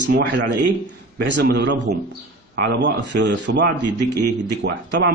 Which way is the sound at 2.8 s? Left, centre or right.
Right.